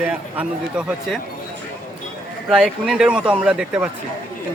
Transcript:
আনন্দিত হচ্ছে। প্রায় 1 মিনিটের মতো আমরা দেখতে পাচ্ছি।